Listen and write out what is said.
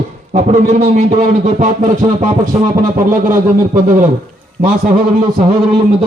అప్పుడు మీరు మీ ఇంటి వారిని గొప్ప ఆత్మరక్షణ, పాప క్షమాపణ, పరలోక రాజ్యం మీరు పొందగలరు. మా సహోదరులు సహోదరులు.